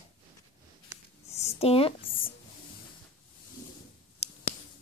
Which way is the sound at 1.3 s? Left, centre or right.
Left.